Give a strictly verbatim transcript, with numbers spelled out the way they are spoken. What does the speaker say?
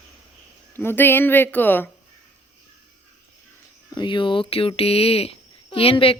ಮುದ್ದು, ಏನು ಬೇಕು? ಅಯ್ಯೋ ಕ್ಯೂಟಿ, ಏನು ಬೇಕು?